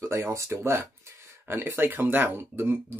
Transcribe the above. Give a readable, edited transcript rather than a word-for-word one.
But they are still there. And if they come down, the